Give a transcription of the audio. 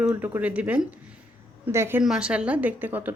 উল্টো করে দিবেন। দেখেন মাশাআল্লাহ দেখতে কত।